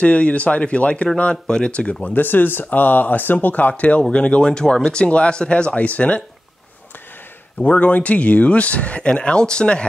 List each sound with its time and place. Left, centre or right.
0.0 s speech: left
2.2 s speech: left
4.1 s speech: left
7.6 s speech: left